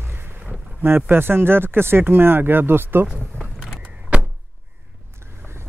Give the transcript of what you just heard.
मैं पैसेंजर के सीट में आ गया दोस्तों।